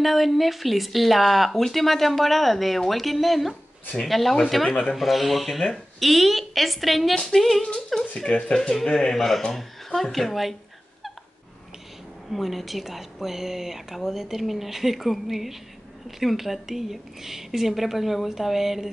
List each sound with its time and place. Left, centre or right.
0.0 s speech: centre
4.6 s speech: left
4.9 s speech: centre
7.7 s speech: left
8.3 s speech: left; by 10.5 s centre
12.3 s a woman's voice: centre